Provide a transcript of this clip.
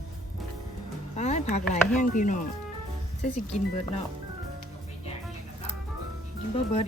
ป๊าด ผักหลายแฮงพี่น้อง จะสิกินเบิดเนาะ กินบ่เบิด